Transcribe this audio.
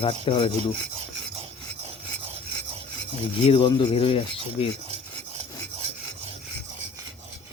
ঘাঁটতে হবে শুধু। ঘিয়ের গন্ধ বের হয়ে আসছে বের।